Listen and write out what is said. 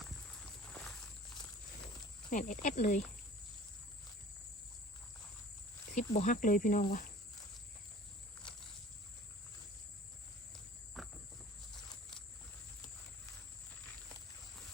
แน่นเอ็ดๆเลย ซิปบ่ฮักเลยพี่น้องวะ